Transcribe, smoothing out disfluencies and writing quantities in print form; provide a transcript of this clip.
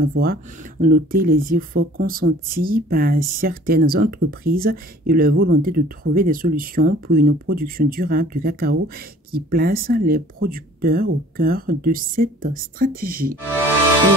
Avoir noté les efforts consentis par certaines entreprises et leur volonté de trouver des solutions pour une production durable du cacao qui place les producteurs au cœur de cette stratégie.